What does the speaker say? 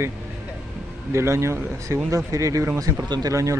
Del año, la segunda feria del libro más importante del año.